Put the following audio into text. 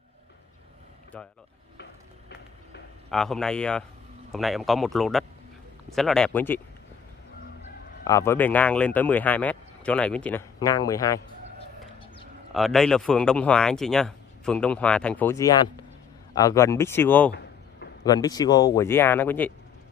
Rồi, hôm nay em có một lô đất rất là đẹp quý anh chị. Với bề ngang lên tới 12 m. Chỗ này quý anh chị này, ngang 12. Ở đây là phường Đông Hòa anh chị nha, phường Đông Hòa, thành phố Dĩ An. Gần Big Go, gần Big Go của Dĩ An đó quý anh chị.